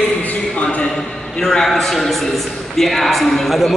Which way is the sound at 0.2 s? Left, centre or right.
Left.